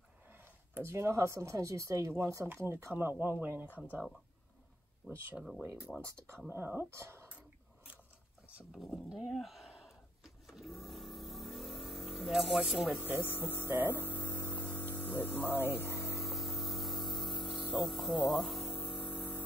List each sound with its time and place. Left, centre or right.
0.3 s speech: right
3.6 s speech: left
5.0 s speech: centre
6.5 s speech: right
7.2 s whispering: centre
8.7 s a sound: centre
13.2 s speech: left
13.7 s speech: right
13.9 s mains hum: left
15.8 s electric toothbrush: left
16.2 s spray: centre
19.0 s a sound: centre